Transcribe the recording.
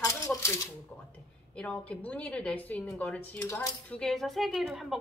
작은 것들 좋을 것 같아. 이렇게 무늬를 낼 수 있는 거를 지우가 한 2개에서 3개를 한번.